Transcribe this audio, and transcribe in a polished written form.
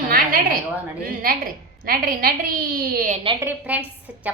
ಮಾಡಿ ನಡ್ರಿ. ನಡಿ. ನಡ್ರಿ ನಡ್ರಿ ನಡ್ರಿ ನಡ್ರಿ ಫ್ರೆಂಡ್ಸ್.